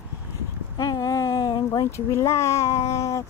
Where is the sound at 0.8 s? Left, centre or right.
Left.